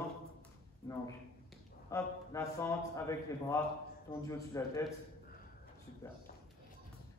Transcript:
Donc, hop, la fente avec les bras tendus au-dessus de la tête. Super.